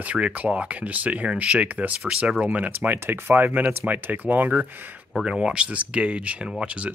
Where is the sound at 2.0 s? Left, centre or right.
Centre.